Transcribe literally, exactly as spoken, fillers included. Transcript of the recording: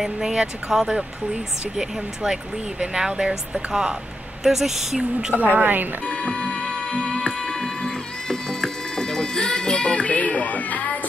And they had to call the police to get him to like leave, and now there's the cop. There's a huge Okay, line. Now what you need to know about Baywatch.